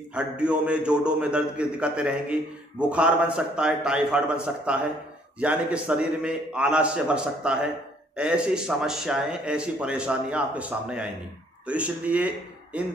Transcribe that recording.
हड्डियों में, जोड़ों में दर्द की दिक्कतें रहेंगी, बुखार बन सकता है, टाइफाइड बन सकता है, यानी कि शरीर में आलस्य भर सकता है। ऐसी समस्याएं, ऐसी परेशानियां आपके सामने आएंगी। तो इसलिए इन